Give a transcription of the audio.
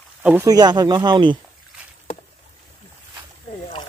เอาบ่สู้ยากคักเนาะเฮานี่